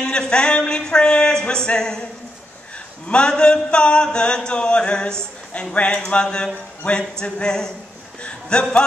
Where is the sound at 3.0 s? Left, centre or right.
Centre.